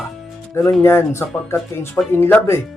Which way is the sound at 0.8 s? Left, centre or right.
Left.